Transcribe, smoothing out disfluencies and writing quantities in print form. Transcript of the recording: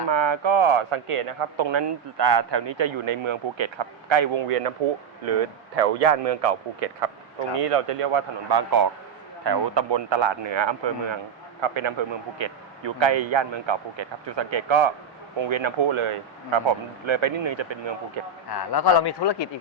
มาก็สังเกตนะครับ ตรงนั้นแถวนี้จะอยู่ในเมืองภูเก็ตครับ ใกล้วงเวียนน้ำพุ หรือแถวย่านเมืองเก่าภูเก็ตครับ ตรงนี้เราจะเรียกว่าถนนบางกอก แถวตำบลตลาดเหนืออำเภอเมืองครับเป็นอำเภอเมืองภูเก็ต อยู่ใกล้ย่านเมืองเก่าภูเก็ตครับจุดสังเกตก็วงเวียนน้ำพุเลยครับผมเลยไปนิดนึงจะเป็นเมืองภูเก็ต แล้วก็เรามีธุรกิจอีก